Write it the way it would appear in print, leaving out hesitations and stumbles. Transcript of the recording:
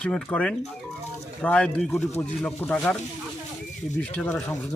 Estimate করেন প্রায় 2 কোটি 25 লক্ষ টাকার এই ব্রিজটা তারা সংশোধন।